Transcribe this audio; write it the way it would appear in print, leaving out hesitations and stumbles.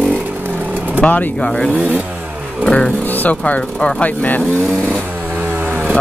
Bodyguard, or SoCar, or Hype Man.